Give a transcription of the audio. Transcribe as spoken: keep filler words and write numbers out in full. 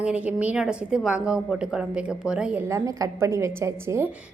இன்றைக்கி மீனோட சேர்த்து மாங்காவும் போட்டு குழம்பு வைக்க போகிறோம். எல்லாமே கட் பண்ணி வச்சாச்சு.